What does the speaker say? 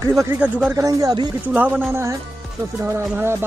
लकड़ी बकरी का जुगाड़ करेंगे, अभी चूल्हा बनाना है तो फिर हमारा।